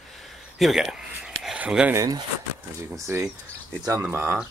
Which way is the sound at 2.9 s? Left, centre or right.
Right.